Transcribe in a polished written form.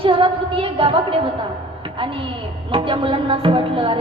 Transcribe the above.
शहरात होती, एक गावाकडे होता. आणि मग त्या मुलांना असं वाटलं, अरे.